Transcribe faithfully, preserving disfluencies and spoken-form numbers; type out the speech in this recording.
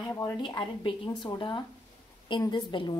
I have already added baking soda in this balloon.